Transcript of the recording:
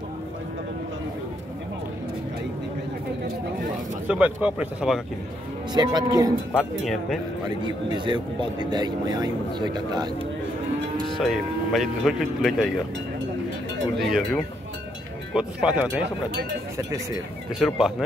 Seu Beto, qual é o preço dessa vaca aqui? Isso é 4.500. 4.500, né? Paredinha com bezerro, com balde de 10 de manhã e uns 8 da tarde. Isso aí, média de 18 litros de leite aí, ó. Por dia, viu? Quantos partos ela tem, seu Beto? Esse é terceiro. Terceiro parto, né?